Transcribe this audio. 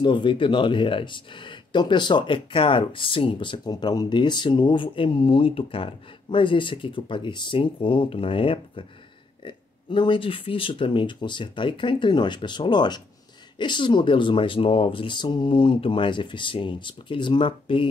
R$ 99. Então, pessoal, é caro? Sim, você comprar um desse novo é muito caro. Mas esse aqui que eu paguei 100 conto na época, não é difícil também de consertar. E cá entre nós, pessoal, lógico, esses modelos mais novos, eles são muito mais eficientes, porque eles mapeiam.